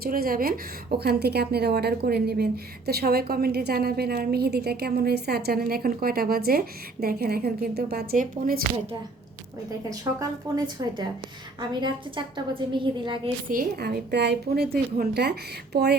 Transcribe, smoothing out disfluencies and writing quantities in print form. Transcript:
চলে যাবেন, ওখান থেকে আপনারা অর্ডার করে নেবেন। তো সবাই কমেন্টে জানাবেন আর মেহেদিটা কেমন হয়েছে। আর জানেন এখন কয়টা বাজে? দেখেন এখন কিন্তু বাজে 5:45। ওই দেখেন সকাল 5:45। আমি রাত্রে 4টা বাজে মেহেদি লাগিয়েছি। আমি প্রায় 1.75 ঘন্টা পরে।